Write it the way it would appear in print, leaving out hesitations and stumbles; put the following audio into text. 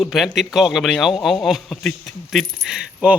คุณแผนติดคอกแล้วบัดนี้ เอา เอา เอา ติด ติด ติด โอ้